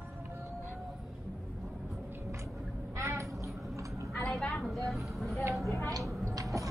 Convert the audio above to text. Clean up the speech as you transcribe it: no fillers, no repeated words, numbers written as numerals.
อ่ะ อะไรบ้างเหมือนเดิมเหมือนเดิมใช่ไหม?